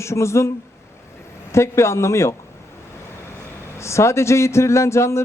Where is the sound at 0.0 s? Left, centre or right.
Left.